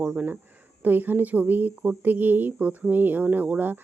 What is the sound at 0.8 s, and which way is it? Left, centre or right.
Speech, right.